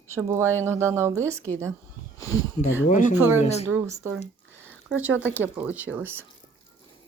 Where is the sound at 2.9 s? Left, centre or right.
Left.